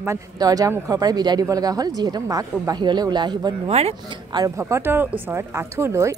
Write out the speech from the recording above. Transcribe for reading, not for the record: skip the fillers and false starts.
দৰ্জাৰ মুখৰ পৰাই বিদায় দিব লগা হ'ল, যিহেতু মাক বাহিৰলৈ ওলাই আহিব নোৱাৰে। আৰু ভকতৰ ওচৰত আঁঠু লৈ।